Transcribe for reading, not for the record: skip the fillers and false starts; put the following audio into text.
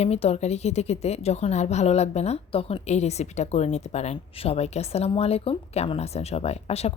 আমি তরকারি খেতে খেতে যখন আর ভালো লাগবে না তখন এই রেসিপিটা করে নিতে পারেন। সবাইকে আসসালামু আলাইকুম, কেমন আছেন সবাই? আশা